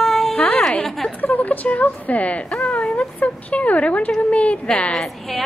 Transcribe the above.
Hi. Let's get a look at your outfit. Oh, it looks so cute. I wonder who made that.